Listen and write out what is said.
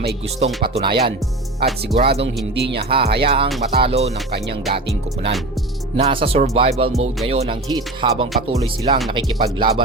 May gustong patunayan at siguradong hindi niya hahayaang matalo ng kanyang dating kupunan. Nasa survival mode ngayon ang Heat habang patuloy silang nakikipaglaban.